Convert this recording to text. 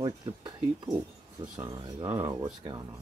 Like the people for some reason. I don't know what's going on.